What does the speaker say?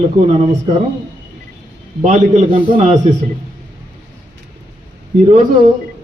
నా నమస్కారం, బాలికలకంతా నా ఆశీస్సులు. ఈరోజు